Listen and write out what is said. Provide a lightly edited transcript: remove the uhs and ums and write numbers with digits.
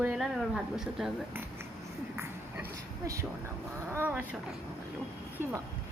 করে এলাম, এবার ভাত বসাতে হবে। আমার সোনা মা, আমার সোনা মা, লক্ষ্মী মা।